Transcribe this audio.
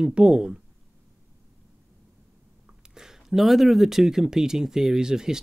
Born. Neither of the two competing theories of